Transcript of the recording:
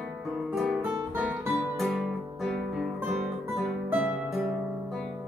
(no speech)